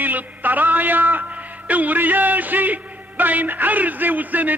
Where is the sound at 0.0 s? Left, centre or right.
Right.